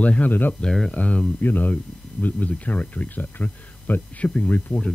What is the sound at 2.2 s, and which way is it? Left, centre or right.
Speech, left.